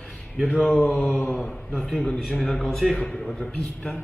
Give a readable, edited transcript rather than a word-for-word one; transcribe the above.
Y otro, no estoy en condiciones de dar consejos, pero otra pista.